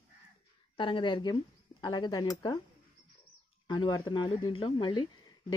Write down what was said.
తరంగ దైర్ఘ్యం, అలాగే దాని యొక్క అనువర్తనాలు. దీంట్లో మళ్ళీ.